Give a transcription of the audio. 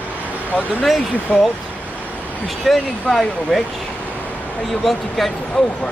Well, the lazy vault, you're standing by a wedge and you want to get over.